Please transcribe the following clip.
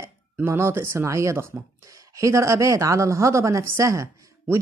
مناطق صناعية ضخمة. حيدر أباد على الهضبة نفسها.